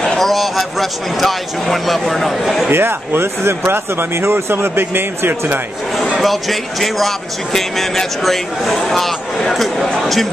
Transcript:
Are all have wrestling ties at one level or another. Yeah, well, this is impressive. I mean, who are some of the big names here tonight? Well, Jay Robinson came in. That's great. Jim